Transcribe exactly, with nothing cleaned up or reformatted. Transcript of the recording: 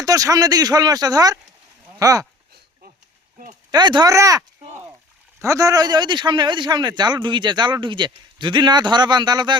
তোর সামনে দেখি শোল মাছটা ধর। হ্যাঁ, এই ধর রে, ধর ধর, ওই ওই দিক সামনে, ওই দিক সামনে, জাল ঢুকি যায়, জাল ঢুকি যায়। যদি না ধরা পান তাহলে তো।